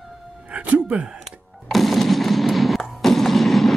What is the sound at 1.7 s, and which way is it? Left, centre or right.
Fireworks, centre.